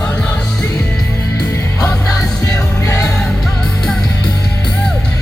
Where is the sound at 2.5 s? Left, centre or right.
Left.